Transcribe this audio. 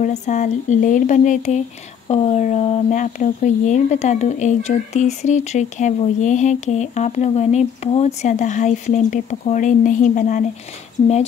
थोड़ा सा लेट बन रहे थे। और मैं आप लोगों को ये भी बता दूँ, एक जो तीसरी ट्रिक है वो ये है कि आप लोगों ने बहुत ज़्यादा हाई फ्लेम पे पकौड़े नहीं बनाने। मैं।